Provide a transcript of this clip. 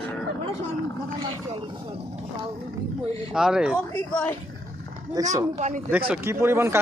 আরে দেখছো দেখছো কি পরিমাণ।